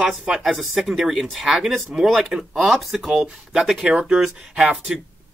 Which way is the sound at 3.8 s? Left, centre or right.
Centre.